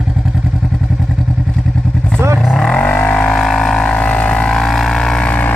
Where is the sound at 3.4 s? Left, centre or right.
Centre.